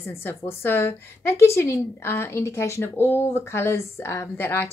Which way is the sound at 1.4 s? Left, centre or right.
Left.